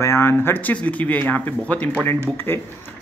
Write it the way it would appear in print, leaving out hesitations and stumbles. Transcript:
बयान, हर चीज़ लिखी हुई है यहाँ पे। बहुत इंपॉर्टेंट बुक है।